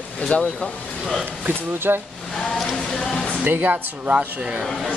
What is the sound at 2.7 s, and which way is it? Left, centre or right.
Music, centre.